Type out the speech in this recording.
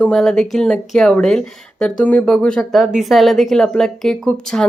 तुम्हाला देखील नक्की आवडेल. तर तुम्ही बघू शकता, दिसायला देखील आपला केक खूप छान.